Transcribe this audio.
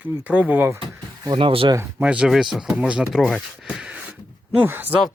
пробував, вона вже майже висохла, можна трогати. Ну, завтра.